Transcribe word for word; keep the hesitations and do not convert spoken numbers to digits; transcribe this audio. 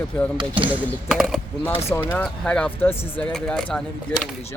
Yapıyorum Bekir'le birlikte. Bundan sonra her hafta sizlere birer tane video yayınlayacağım.